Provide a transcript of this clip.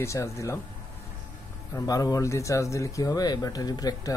Charge দিলাম, কারণ 12 volt দিয়ে চার্জ দিলে কি হবে, ব্যাটারির উপরে একটা।